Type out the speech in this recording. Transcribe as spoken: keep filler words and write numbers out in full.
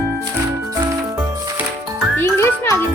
English मागितली.